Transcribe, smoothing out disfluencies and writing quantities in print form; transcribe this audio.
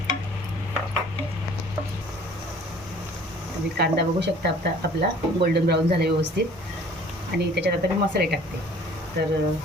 तुम्ही कांदा बघू शकता, आता आपला गोल्डन ब्राऊन झाला व्यवस्थित आणि त्याच्यात आता मी मसाले टाकते. तर.